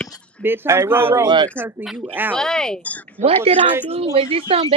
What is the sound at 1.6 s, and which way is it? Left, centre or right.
Speech, centre.